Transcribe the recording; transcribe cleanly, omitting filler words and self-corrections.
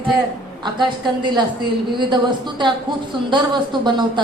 आकाशकंदील असतील, विविध वस्तू, त्या खूप सुंदर वस्तू बनवतात.